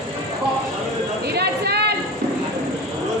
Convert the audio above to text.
नीरज चल.